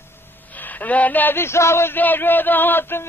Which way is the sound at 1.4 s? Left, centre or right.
Left.